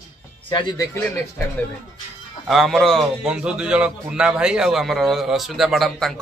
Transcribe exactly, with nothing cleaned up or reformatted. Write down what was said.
ସେ ଆଜି ଦେଖିଲେ ନେକ୍ସଟ ଟାଇମ୍ ନେବେ। ଆଉ ଆମର ବନ୍ଧୁ ଦୁଇ ଜଣ, କୁନା ଭାଇ ଆଉ ଆମର ରଶ୍ମିତା ମ୍ୟାଡ଼ାମ, ତାଙ୍କ।